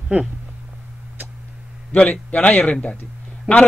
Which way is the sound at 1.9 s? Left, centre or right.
Left.